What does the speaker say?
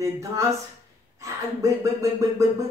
Dey dance.